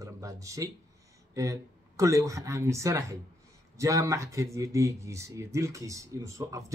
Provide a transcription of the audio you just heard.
Baa dishay. Kolley waxaan aaminsanahay Jaamac Kadiye dhiigiisa iyo dilkiisa inuu soo.